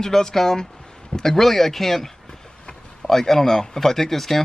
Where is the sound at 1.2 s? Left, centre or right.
Centre.